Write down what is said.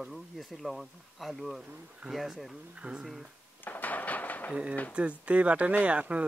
यसै लगाउँछ, आलुहरू, प्याजहरू यसै। ए, त्यो त्यहीबाट नै आफ्नो।